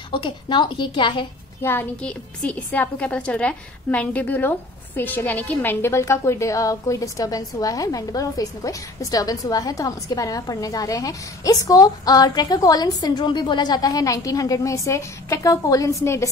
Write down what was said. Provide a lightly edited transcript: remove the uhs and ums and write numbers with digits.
Okay, now ये क्या है, यानी कि इससे आपको क्या पता चल रहा है, मैंडिबुलो फेशियल, यानी कि मैंडिबल का कोई डिस्टर्बेंस हुआ है, मैंडिबल और फेस में कोई डिस्टर्बेंस हुआ है, तो हम उसके बारे में पढ़ने जा रहे हैं। इसको ट्रेकर-कोलिंस सिंड्रोम भी बोला जाता है। 1900 में इसे ट्रेकर-कोलिंस ने